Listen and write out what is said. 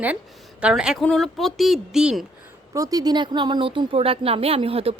নেন, কারণ এখন হলো প্রতিদিন প্রতিদিন এখন আমার নতুন প্রোডাক্ট নামে। আমি হয়তো